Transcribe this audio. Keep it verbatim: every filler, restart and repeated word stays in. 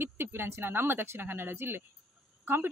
ಮಿತ್ತಿಪ್ಪಿನಂಚಿನ ನಮ್ಮ ದಕ್ಷಿಣ ಕನ್ನಡ ಜಿಲ್ಲೆ. ಕಾಂಪಿಟೇಟಿವ್.